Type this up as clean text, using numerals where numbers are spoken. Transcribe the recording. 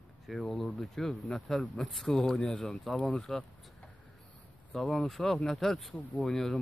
Şey olurdu ki, nətər mən çıxıb oynayacağam. Cavan uşaq nətər çıxıb oynayacağam.